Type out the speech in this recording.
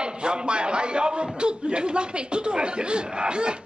Yapma hay yavrum. Tut Lütfullah Bey, tut orada.